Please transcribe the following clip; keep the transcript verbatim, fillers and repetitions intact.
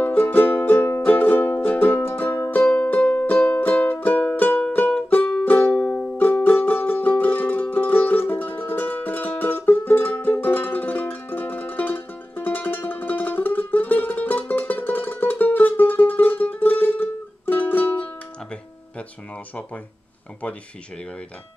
Vabbè, il pezzo non lo so, poi è un po' difficile, dico la verità.